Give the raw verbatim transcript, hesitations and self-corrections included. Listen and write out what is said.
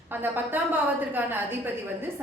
அந்த பத்தாம் பாவத்திற்கான அதிபதி வந்து.